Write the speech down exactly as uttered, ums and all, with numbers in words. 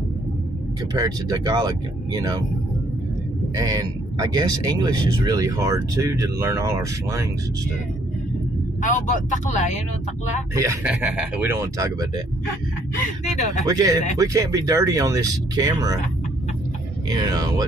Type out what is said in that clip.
Compared to Tagalog, you know. And I guess English is really hard too, to learn all our slangs and stuff. How about takla? You know takla? Yeah, we don't want to talk about that. They don't We can't. We can't be dirty on this camera. You know what?